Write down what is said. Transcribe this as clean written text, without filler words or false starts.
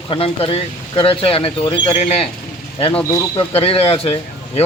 ખનન કરે છે અને ચોરી કરીને એનો દુરુપયોગ કરી રહ્યા છે.